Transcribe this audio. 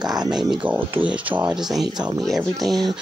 God made me go through his charges and he told me everything.